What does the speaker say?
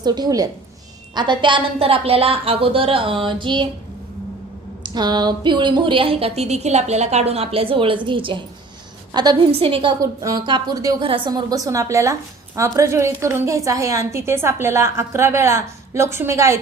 ठेवल्यात. आता त्यानंतर आपल्याला अगोदर जी पिवळी मोहरी आहे का ती देखील आपल्याला काढून आपल्या जवळच घ्यायची आहे. आता भीमसेनी कापूर देवघरासमोर बसून आपल्याला प्रज्वलित करून घ्यायचा आहे आणि तिथेच आपल्याला 11 वेळा लक्ष्मी गायत्री.